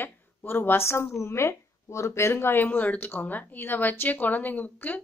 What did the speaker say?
ஒரு வசம்புமே ஒரு பெருங்காயமும் எடுத்துக்கோங்க. இதை வச்சே குழந்தைங்களுக்கு.